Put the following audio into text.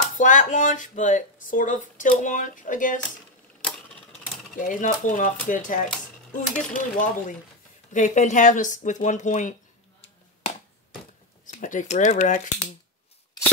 Flat launch, but sort of tilt launch, I guess. Yeah, he's not pulling off good attacks. Ooh, he gets really wobbly. Okay, Phantasmus with 1 point. This might take forever, actually.